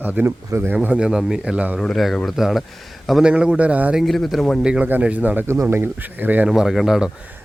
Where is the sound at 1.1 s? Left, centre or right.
Centre.